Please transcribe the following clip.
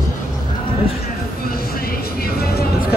It's